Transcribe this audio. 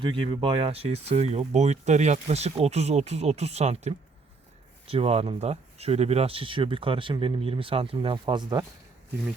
Gibi bayağı şey sığıyor. Boyutları yaklaşık 30-30-30 santim civarında. Şöyle biraz şişiyor, bir karışım benim 20 santimden fazla. 22.